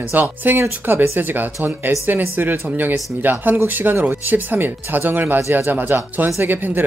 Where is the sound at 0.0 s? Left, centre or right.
Right.